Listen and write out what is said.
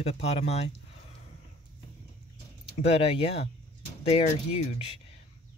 Hippopotami. But yeah, they are huge.